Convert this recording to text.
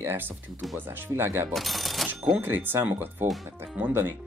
Airsoft youtube-ozás világába, és konkrét számokat fogok nektek mondani.